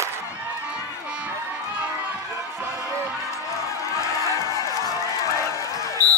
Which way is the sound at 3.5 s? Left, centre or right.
Left.